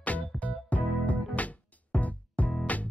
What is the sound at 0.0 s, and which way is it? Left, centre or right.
Music, left.